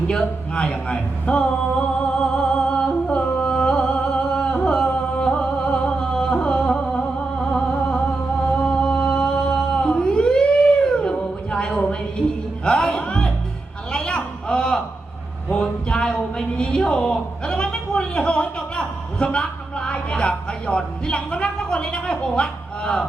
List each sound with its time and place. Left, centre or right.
0.6 s a man's voice: centre
2.0 s music: centre
8.5 s chant: centre
9.2 s a sound: centre
12.6 s music: centre
13.9 s a sound: centre